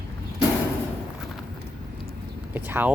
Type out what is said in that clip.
กระเช้า